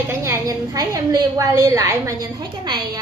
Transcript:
Cả nhà nhìn thấy em lia qua lia lại mà nhìn thấy cái này.